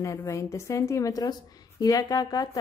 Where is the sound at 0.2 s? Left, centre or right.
Left.